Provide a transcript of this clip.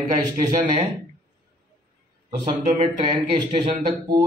का स्टेशन है, तो समझो मैं ट्रेन के स्टेशन तक पूरा।